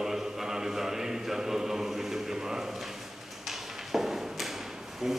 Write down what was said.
Și canalizare, inițiator domnul viceprimar.